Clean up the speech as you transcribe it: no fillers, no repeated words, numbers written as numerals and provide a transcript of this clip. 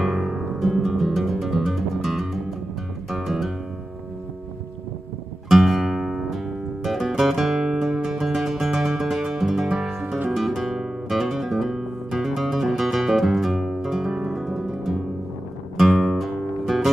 (no speech)